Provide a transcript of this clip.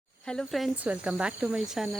Hello friends, welcome back to my channel.